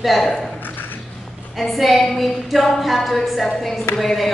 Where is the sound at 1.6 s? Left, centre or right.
Centre.